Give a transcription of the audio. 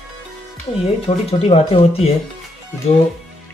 तो ये छोटी छोटी बातें होती है जो।